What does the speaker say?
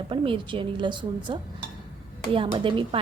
आपण मिरची आणि लसूणचं. तर यामध्ये मी